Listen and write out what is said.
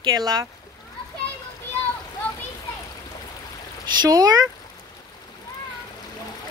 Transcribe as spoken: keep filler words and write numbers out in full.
Kela. Okay, we'll be all, we'll be safe. Sure?